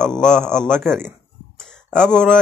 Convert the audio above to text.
الله الله كريم. أبو.